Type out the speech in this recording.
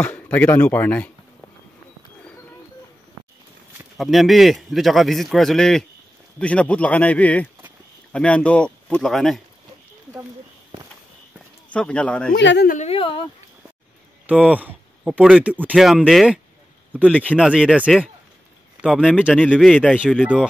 Thaki ta anu para nai. Apni khan bi etu jaga visit kura ase koile, etu nishina boot lagai nai bi. Ami khan toh boot lagai nai. Sob ena lagai nai. Moi la nalobi o. To opor te uthi am de, etu likhi na ase yate ase. To apni khan bi jani lobi, yate ahishe koile toh.